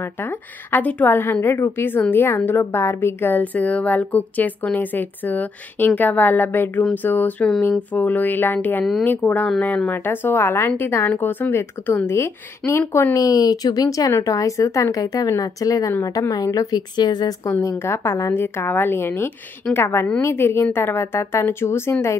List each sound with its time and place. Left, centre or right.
0.2 s a woman's voice: left
16.9 s speech: left
17.5 s a woman's voice: left